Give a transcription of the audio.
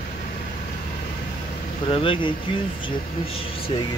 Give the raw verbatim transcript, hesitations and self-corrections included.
Пробег эки жүз жетимиш сегиз.